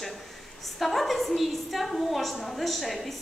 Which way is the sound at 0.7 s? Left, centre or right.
Centre.